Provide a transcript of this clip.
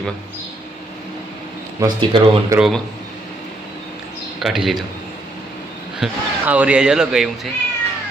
મસ્તી કરવામાં ને કરવામાં કાઢી લીધો. આ વળી આજે અલગ આવ્યું છે.